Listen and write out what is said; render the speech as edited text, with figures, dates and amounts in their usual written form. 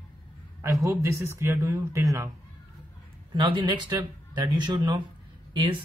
I hope this is clear to you till now. Now the next step that you should know is